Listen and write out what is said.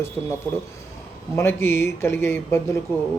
చేస్తున్నప్పుడు మనకి కలిగే ఇబ్బందులకు.